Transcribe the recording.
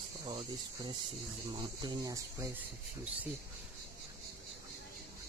So this place is a mountainous place, if you see.